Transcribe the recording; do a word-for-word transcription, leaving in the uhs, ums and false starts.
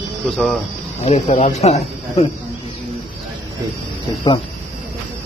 खुश हो। अरे सर आप ठीक ठीक। प्रणाम।